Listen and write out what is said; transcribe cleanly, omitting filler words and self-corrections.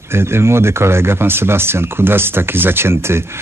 Młody kolega, pan Sebastian Kudas, taki zacięty.